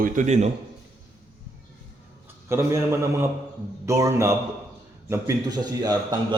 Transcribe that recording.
Ito din, no? Karamihan naman ng mga doorknob ng pinto sa CR, tanggal.